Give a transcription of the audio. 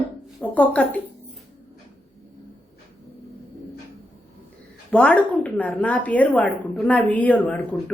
ఒక్కొక్కటి వాడుకుంటున్నారు, నా పేరు వాడుకుంటూ, నా వీడియోలు వాడుకుంటూ.